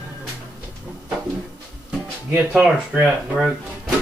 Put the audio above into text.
Guitar strap broke.